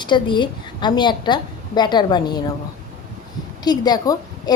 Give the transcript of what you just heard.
দিয়ে আমি একটা ব্যাটার বানিয়ে নেব। ঠিক দেখো।